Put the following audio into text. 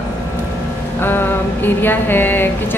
Area है, kitchen.